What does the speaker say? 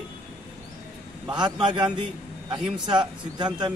మహాత్మా గాంధీ అహింస సిద్ధాంతాన్ని.